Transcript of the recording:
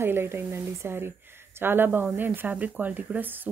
Highlight అయిందండి శారీ, చాలా బాగుంది. And fabric quality కూడా.